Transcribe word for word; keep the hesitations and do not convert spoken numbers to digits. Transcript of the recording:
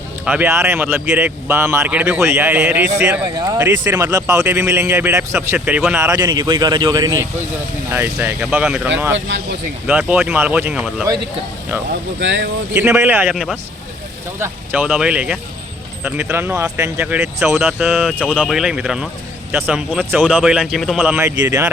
अभी आ रहे हैं, मतलब गिरेक मार्केट भी खुल जाए, रीत सिर रीत सिर मतलब पावते भी मिलेंगे अभी टाइप. सब शेतकरी को नाराज होने की कोई गरज वगैरह नहीं है. कोई जरूरत नहीं. ऐसा है क्या? बघा मित्रांनो. घर माल पहुंचेगा. घर पोहोच माल पहुंचेंगे मतलब. कोई दिक्कत नहीं. हो. आपको गए वो. कितने बैल है आज अपने पास? चौदह. चौदा बैल आहे क्या? तर मित्रांनो, आज त्यांच्याकडे चौदा तर चौदा बैल आहे मित्रांनो. त्या संपूर्ण चौदा बैलांची मी तुम्हाला माहिती देणार.